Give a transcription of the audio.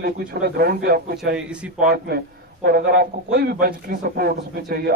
लिए कोई छोटा ग्राउंड भी आपको चाहिए इसी पार्क में, और अगर आपको कोई भी बजटरी सपोर्ट उसमें चाहिए।